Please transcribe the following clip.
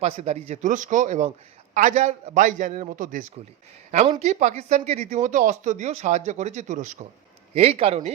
পাশে দাঁড়িয়েছে তুরস্ক এবং আজারবাইজানের মতো দেশগুলি। এমনকি পাকিস্তানকে রীতিমতো অস্ত্র দিয়েও সাহায্য করেছে তুরস্ক। এই কারণেই।